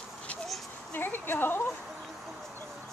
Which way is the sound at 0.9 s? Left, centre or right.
Left.